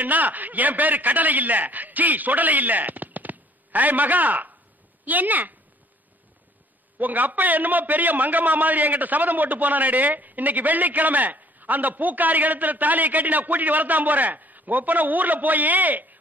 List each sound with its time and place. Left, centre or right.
0.0 s a man's voice: right
7.0 s a man's voice: right